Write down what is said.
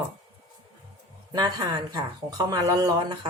น่าทานค่ะ ของเข้ามาร้อนๆนะคะ